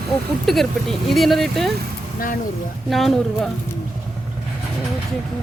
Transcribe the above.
ஓ, புட்டு கருப்பட்டி. இது என்ன ரேட்டு? 400 ரூவா. 400 ரூபா. ஓகே.